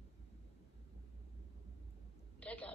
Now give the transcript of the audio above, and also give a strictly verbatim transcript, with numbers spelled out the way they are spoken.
רגע.